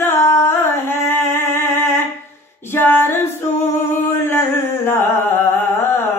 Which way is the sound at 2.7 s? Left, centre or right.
Left.